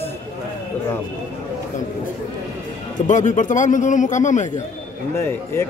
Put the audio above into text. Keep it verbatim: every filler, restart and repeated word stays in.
राम। तो अभी वर्तमान में दोनों मोकामा में है क्या? नहीं, एक।